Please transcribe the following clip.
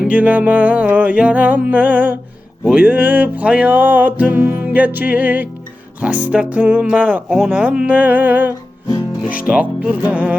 Yangilama yaramni, qo'yib hayotimga chek, xasta qilma onamni, mushtoqdirlar.